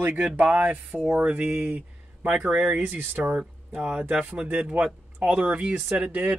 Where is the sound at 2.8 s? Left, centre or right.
Right.